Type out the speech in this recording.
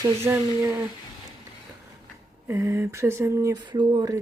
Przeze mnie fluoryt.